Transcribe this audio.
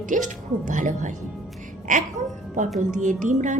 Test খুব ভালো হয়। এখন পটল দিয়ে ডিম রান্না।